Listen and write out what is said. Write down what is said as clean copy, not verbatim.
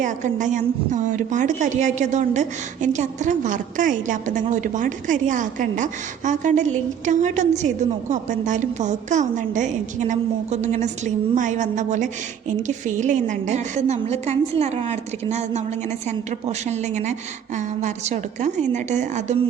ആക്കണ്ട, ഞാൻ ഒരുപാട് കരിയാക്കിയതുകൊണ്ട് എനിക്ക് അത്ര വർക്കായില്ല. അപ്പം നിങ്ങൾ ഒരുപാട് കരി ആക്കണ്ട, ലേറ്റായിട്ടൊന്ന് ചെയ്ത് നോക്കൂ. അപ്പോൾ എന്തായാലും വർക്ക് ആവുന്നുണ്ട്. എനിക്കിങ്ങനെ മൂക്കൊന്നിങ്ങനെ സ്ലിമ്മായി വന്ന പോലെ എനിക്ക് ഫീൽ ചെയ്യുന്നുണ്ട്. അടുത്ത് നമ്മൾ കൺസീലറാണ് എടുത്തിരിക്കുന്നത്. അത് നമ്മളിങ്ങനെ സെൻറ്റർ പോർഷനിൽ ഇങ്ങനെ വരച്ചു കൊടുക്കുക. എന്നിട്ട് അതും.